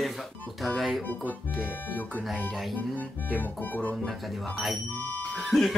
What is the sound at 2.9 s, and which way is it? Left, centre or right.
Music, left.